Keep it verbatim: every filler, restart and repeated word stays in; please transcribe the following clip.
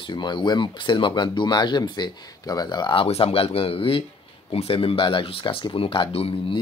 Ou wè m sèlman pran do majè, m fè travay la. Apre sa, m pral pran re pou m fè menm bagay la jiskaske pou nou ka domine.